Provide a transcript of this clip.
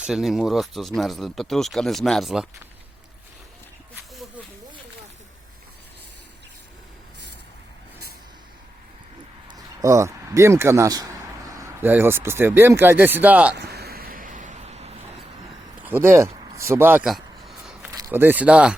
Сильний мороз, то змерзли. Петрушка не змерзла. О, Бімка наш. Я його спустив. Бімка, йди сюди. Ходи, собака. Ходи сюди.